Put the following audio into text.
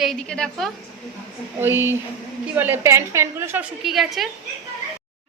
এইদিকে দেখো ওই কি বলে প্যান্টগুলো সব শুকিয়ে গেছে।